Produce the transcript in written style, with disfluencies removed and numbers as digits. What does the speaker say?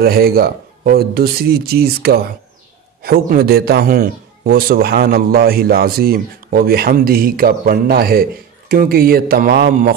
रहेगा। और दूसरी चीज़ का हुक्म देता हूँ, वो सुबहान अल्लाहिल अज़ीम व बिहम्दिही का पढ़ना है, क्योंकि ये तमाम।